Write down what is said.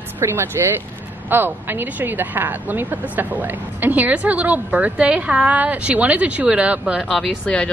That's pretty much it. Oh, I need to show you the hat. Let me put the stuff away. And here's her little birthday hat. She wanted to chew it up, but obviously I just